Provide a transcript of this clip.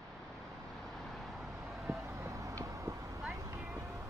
Thank you.